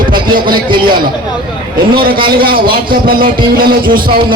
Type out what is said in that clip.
ప్రతి ఒక్కరికి తెలియాలి. ఎన్నో రకాలుగా వాట్సాప్లలో, టీవీలలో చూస్తూ ఉన్నారు.